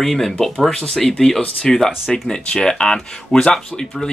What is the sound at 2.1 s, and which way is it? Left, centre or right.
Speech, centre.